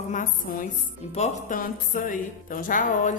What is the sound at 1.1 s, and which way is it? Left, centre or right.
Music, left.